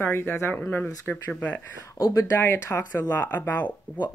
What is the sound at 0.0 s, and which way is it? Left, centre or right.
Speech, left.